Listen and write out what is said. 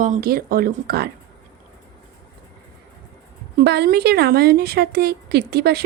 বঙ্গের অলঙ্কার। বাল্মীকি রামায়ণের সাথে কৃত্তিবাসের।